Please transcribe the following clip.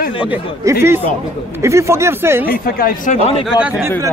Okay. If he forgives sins, he forgave sin. Only God can do that.